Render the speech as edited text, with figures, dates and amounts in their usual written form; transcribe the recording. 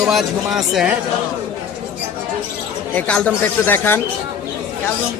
ঝুমা আছে, হ্যাঁ? এই কালদমটা একটু দেখান।